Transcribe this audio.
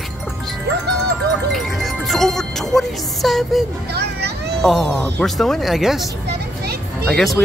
It's over 27. All right. Oh, we're still in it, I guess. 27.60. I guess we